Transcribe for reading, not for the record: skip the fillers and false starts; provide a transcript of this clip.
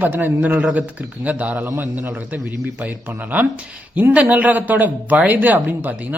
பார்த்தீங்கன்னா இந்த நெல் ரகத்துக்கு இருக்குங்க. தாராளமாக இந்த நெல் ரகத்தை விரும்பி பயிர் பண்ணலாம். இந்த நெல் ரகத்தோட வயது அப்படின்னு பார்த்தீங்கன்னா